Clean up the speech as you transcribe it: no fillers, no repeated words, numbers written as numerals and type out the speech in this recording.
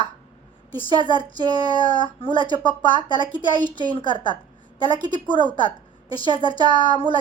ती शेजारचे मुलाचे पप्पा त्याला किती आईस चैन करतात, त्याला किती पुरवतात. ते शेजारच्या मुला.